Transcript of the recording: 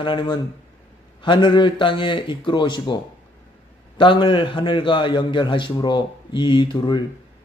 하나님은 하늘을 땅에 이끌어 오시고 땅을 하늘과 연결하심으로 이 둘을